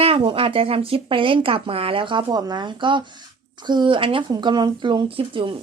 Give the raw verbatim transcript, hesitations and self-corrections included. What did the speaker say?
น้าผมอาจจะทำคลิปไปเล่นกลับมาแล้วครับผมนะ ก็ คืออันนี้ผมกำลังลงคลิปอยู่